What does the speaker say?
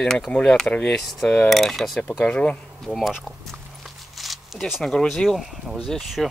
Аккумулятор весит, сейчас я покажу бумажку. Здесь нагрузил, вот здесь еще.